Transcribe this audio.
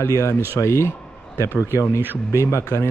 Avaliando isso aí, até porque é um nicho bem bacana.